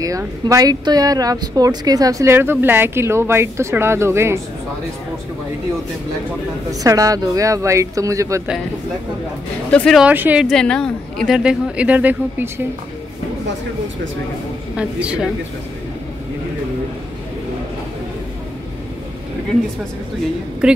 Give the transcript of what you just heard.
White तो यार आप स्पोर्ट्स के हिसाब से ले रहे हो तो ब्लैक ही लो, वाइट तो सड़ा दोगे। सारे स्पोर्ट्स के वाइट ही होते हैं, ब्लैक कौन पहनता है? सड़ा दोगे आप वाइट तो मुझे पता है। तो ब्लैक कौन पहनता है? तो फिर और शेड्स है ना, इधर देखो, इधर देखो पीछे। बास्केटबॉल स्पेसिफिक है। अच्छा। ये क्रिकेट के स्पेसिफिक है। ये भी ले लो। क्रिकेट की स्पेसिफिक तो यही है।